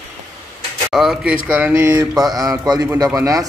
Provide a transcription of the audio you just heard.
Okey, sekarang ni kuali pun dah panas.